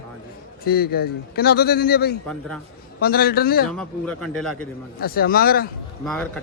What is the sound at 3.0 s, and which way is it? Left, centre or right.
Speech, left.